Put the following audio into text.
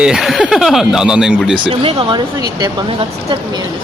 7年ぶりですよ。目が丸すぎて、やっぱ目がちっちゃく見える。